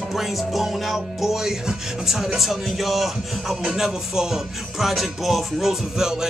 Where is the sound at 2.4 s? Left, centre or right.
Centre.